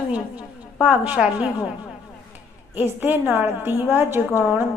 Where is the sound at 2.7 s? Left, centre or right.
Right.